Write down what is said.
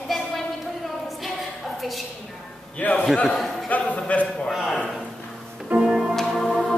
And then when he put it on his head, a fish came out. Yeah, well, that was the best part.